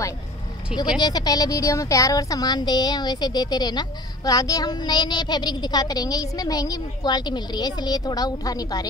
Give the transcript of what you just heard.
ठीक है। देखो जैसे पहले वीडियो में प्यार और सम्मान दिए हैं वैसे देते रहना, और आगे हम नए नए फैब्रिक दिखाते रहेंगे। इसमें महंगी क्वालिटी मिल रही है इसलिए थोड़ा उठा नहीं पा रहे।